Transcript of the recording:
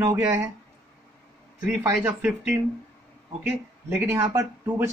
हो गया है, 3 5 जा 15, ओके। लेकिन यहाँ पर 2 बच।